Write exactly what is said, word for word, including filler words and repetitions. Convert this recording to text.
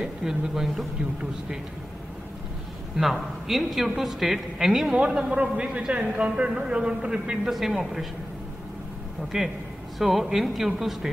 You will be going to Q two state. Now in Q two state, any more number of V's which are encountered, now you are going to repeat the same operation. Okay, so in Q two state,